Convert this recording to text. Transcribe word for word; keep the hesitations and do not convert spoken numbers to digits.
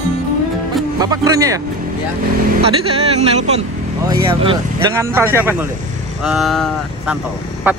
Bapak kerennya ya? Iya. Tadi saya yang nelpon. Oh iya betul. Dengan Pak siapa? Uh, Santo. Pak.